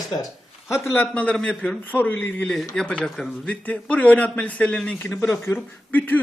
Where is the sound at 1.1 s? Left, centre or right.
Centre.